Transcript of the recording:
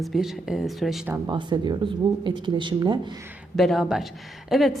Bir süreçten bahsediyoruz bu etkileşimle beraber. Evet.